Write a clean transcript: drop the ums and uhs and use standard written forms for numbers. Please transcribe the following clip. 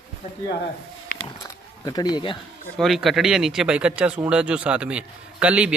कटिया है, कटड़ी है क्या? सॉरी कटड़ी है नीचे भाई, कच्चा सूंड है जो साथ में कल ही।